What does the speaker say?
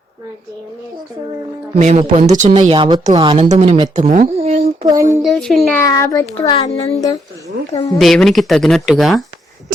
మేము పొందుచున్న యావత్తు ఆనందము నిమిత్తము మేము పొందుచున్న యావత్తు ఆనందము దేవునికి తగినట్టుగా.